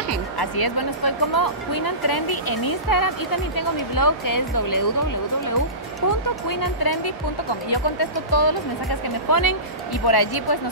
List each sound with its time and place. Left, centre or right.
0.4 s speech: left
6.6 s speech: left